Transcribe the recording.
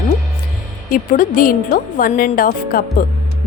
ఇప్పుడు దీంట్లో 1.5 కప్.